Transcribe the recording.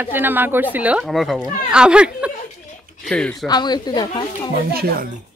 রাত্রে না মা করছিল। আবার খাবো। আবার ঠিক আছে। আমাকে একটু দেখা। মাংসে আলু।